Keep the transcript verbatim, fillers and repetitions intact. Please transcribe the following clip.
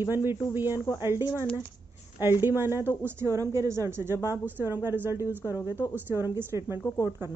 One V two V N को L D मानना है, एल डी मानना है तो उस थ्योरम के रिजल्ट से जब आप उस थ्योरम का रिजल्ट यूज करोगे तो उस थ्योरम की स्टेटमेंट को कोट करना।